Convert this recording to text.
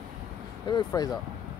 Let me rephrase that.